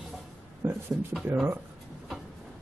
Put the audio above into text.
That seems to be all right.